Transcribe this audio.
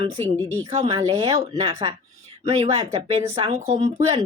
สิ่งดีๆเข้ามาแล้วนะคะ ไม่ว่าจะเป็นสังคมเพื่อน